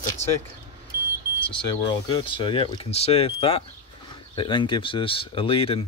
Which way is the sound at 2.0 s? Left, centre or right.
Centre.